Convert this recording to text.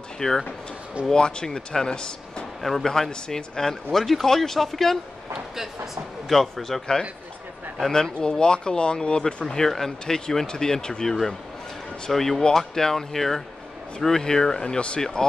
Here, watching the tennis, and we're behind the scenes. And what did you call yourself again? Gophers. Gophers, okay. Gophers. And then we'll walk along a little bit from here and take you into the interview room. So you walk down here, through here, and you'll see all.